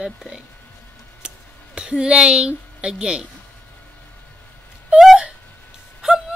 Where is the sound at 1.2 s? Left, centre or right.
Centre.